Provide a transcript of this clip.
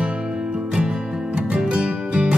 (no speech)